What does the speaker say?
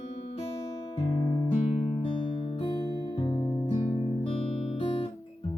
(no speech)